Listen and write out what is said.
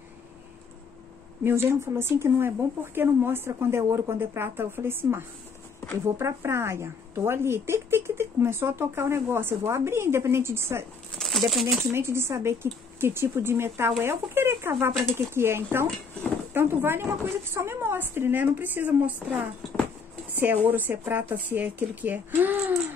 Meu genro falou assim que não é bom porque não mostra quando é ouro, quando é prata. Eu falei assim, mas eu vou pra praia, tô ali, tic, tic, tic, começou a tocar o negócio, eu vou abrir, independentemente de saber que tipo de metal é, eu vou querer cavar pra ver o que que é. Então, tanto vale uma coisa que só me mostre, né? Não precisa mostrar se é ouro, se é prata, se é aquilo que é.